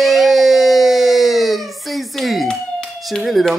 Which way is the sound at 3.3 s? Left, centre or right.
Centre.